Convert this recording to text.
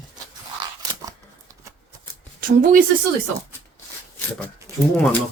중복이 있을 수도 있어. 제발. 중복만 안 나왔.